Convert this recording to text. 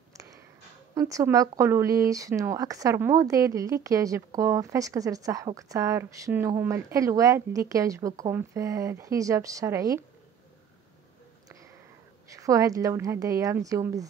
وأنتم قولوا لي شنو أكثر موديل اللي كيعجبكم، فاش كترتاحوا أكثر، شنو هما الألوان اللي كيعجبكم في الحجاب الشرعي. شوفوا هاد اللون هدايا مزيون.